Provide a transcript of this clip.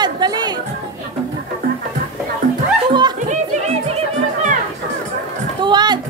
Dali. Tuwad. Sige, sige, sige, meron pa. Tuwad.